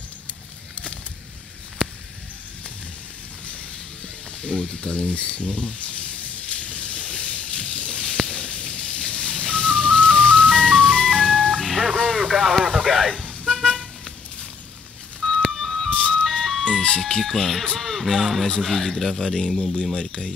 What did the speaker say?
O outro tá lá em cima. Chegou o carro do gás. Esse aqui 4, né? Mais um vídeo gravado em Bambu e Maricaí.